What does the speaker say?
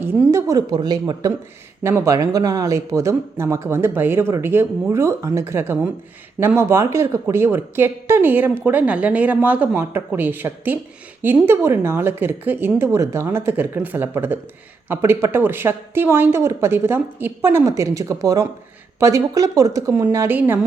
இந்த ஒரு பொருளை மட்டும் நம்ம வழங்கினாலே போதும், நமக்கு பைரவருடைய முழு அனுகிரகமும் நம்ம வாழ்க்கையில் இருக்கக்கூடிய ஒரு கெட்ட நேரம் கூட நல்ல நேரமாக மாற்றக்கூடிய சக்தி இந்த ஒரு நாளுக்கு இருக்குது, இந்த ஒரு தானத்துக்கு இருக்குன்னு சொல்லப்படுது. அப்படிப்பட்ட ஒரு சக்தி வாய்ந்த ஒரு பதிவு தான் இப்போ நம்ம தெரிஞ்சுக்க போகிறோம். பதிவுக்குள்ளே போகிறதுக்கு முன்னாடி நம்ம